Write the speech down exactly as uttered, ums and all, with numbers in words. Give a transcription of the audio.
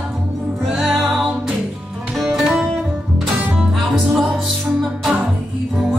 Around me. I was lost from my body, even.